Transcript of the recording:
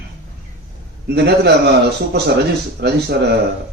இந்த நேரத்தில் நம்ம super star Rajini sir.